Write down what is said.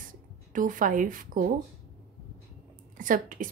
25 को सब।